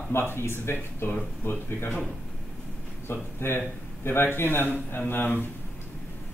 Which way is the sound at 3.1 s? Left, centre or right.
Left.